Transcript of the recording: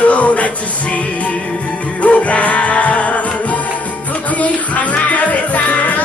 な血潮が解き放たれた。